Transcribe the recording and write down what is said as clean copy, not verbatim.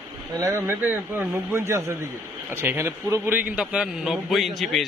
মেপে পুরো 90 ইঞ্চি আছে এদিকে। আচ্ছা, এখানে পুরোপুরি কিন্তু আপনারা 90 ইঞ্চি পেয়ে।